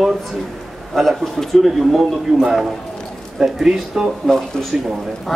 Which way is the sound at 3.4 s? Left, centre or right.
Centre.